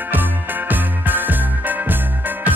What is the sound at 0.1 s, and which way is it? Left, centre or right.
Music, right.